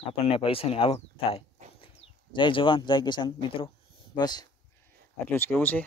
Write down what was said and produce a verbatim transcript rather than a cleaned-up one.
આપણને પૈસાની આવક થાય. જય જવાન, જય કિસાન મિત્રો. બસ આટલું જ કહેવું છે.